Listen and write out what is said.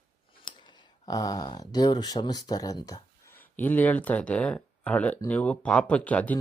ದೇವರು ಕ್ಷಮಿಸ್ತಾರೆ ಅಂತ. ಇಲ್ಲಿ ಹೇಳ್ತಾ ಇದೆ, ಹಳೆ ನೀವು ಪಾಪಕ್ಕೆ ಅಧೀನ.